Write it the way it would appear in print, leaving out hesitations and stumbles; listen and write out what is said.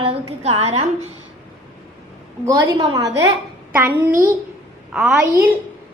அளவுக்கு காரம், கோதுமை மாவு, தண்ணி, ஆயில்.